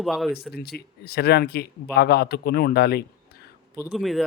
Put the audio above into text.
బాగా విస్తరించి శరీరానికి బాగా అతుక్కుని ఉండాలి. పొదుగు మీద.